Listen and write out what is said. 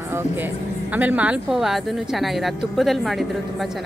Okay. ಆಮೇಲೆ ಮಾಲ್ಪೋವಾ ಅದನ್ನು ಚೆನ್ನಾಗಿದೆ, ಅದು ತುಪ್ಪದಲ್ಲಿ ಮಾಡಿದ್ರು ತುಂಬ ಚೆನ್ನಾಗಿ.